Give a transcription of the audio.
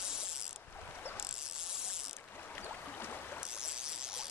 (no speech)